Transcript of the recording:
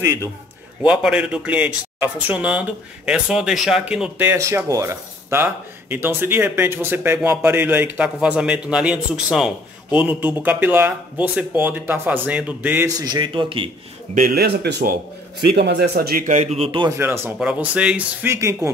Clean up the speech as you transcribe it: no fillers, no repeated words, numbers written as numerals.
O aparelho do cliente está funcionando, é só deixar aqui no teste agora, tá? Então, se de repente você pega um aparelho aí que está com vazamento na linha de sucção ou no tubo capilar, você pode estar fazendo desse jeito aqui. Beleza, pessoal? Fica mais essa dica aí do Doutor Refrigeração para vocês. Fiquem com